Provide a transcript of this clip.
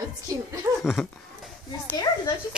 It's cute. You're scared? Is that what you